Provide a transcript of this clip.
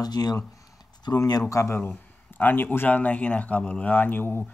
Rozdíl v průměru kabelu. Ani u žádných jiných kabelů, jo? Ani u